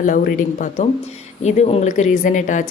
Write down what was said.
Love reading பார்த்தோம். இது உங்களுக்கு ரீசனேட் ஆச்சு.